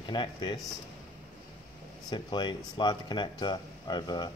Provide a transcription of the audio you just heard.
Connect this, simply slide the connector over